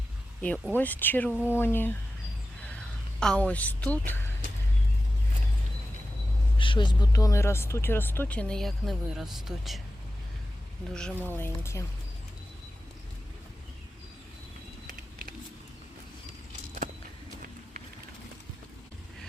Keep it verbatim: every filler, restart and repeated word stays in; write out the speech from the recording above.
І ось червоні. А ось тут щось бутони ростуть, ростуть і ніяк не виростуть. Дуже маленькі.